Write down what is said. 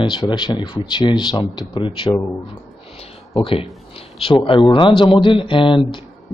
Fraction if we change some temperature. Okay, so I will run the model and